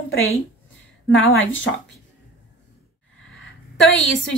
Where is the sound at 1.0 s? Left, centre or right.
Left.